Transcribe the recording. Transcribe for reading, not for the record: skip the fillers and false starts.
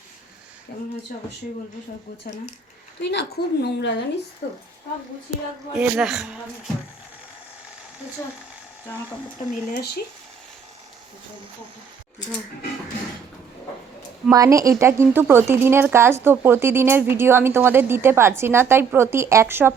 কেমন হয়েছে অবশ্যই বলবো। সব গোছানো। তুই না খুব নোংরা জানিস তো, সব গুছিয়ে রাখবো আর এ দেখ। নোংরামি কর। তো চল জামা কাপড়টা মেলে আসি। তো চলো, টাটা। ধর। মানে এটা কিন্তু প্রতিদিনের কাজ, তো প্রতিদিনের ভিডিও আমি তোমাদের দিতে পারছি না, তাই প্রতি এক সপ্তাহ।